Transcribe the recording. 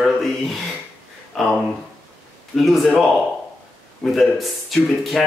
Lose it all with a stupid cat.